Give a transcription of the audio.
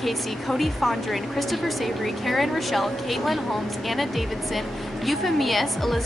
Casey, Cody Fondren, Christopher Savory, Karen Rochelle, Caitlin Holmes, Anna Davidson, Euphemius, Elizabeth.